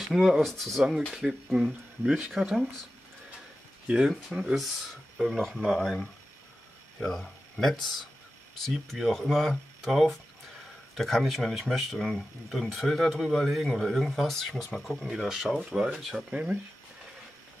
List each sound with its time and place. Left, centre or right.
0.0 s speech: centre
1.1 s speech: centre
3.8 s speech: centre
7.0 s speech: centre
16.3 s speech: centre